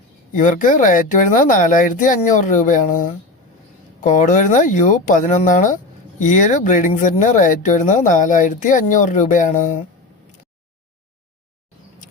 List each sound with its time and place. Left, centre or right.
0.3 s speech: left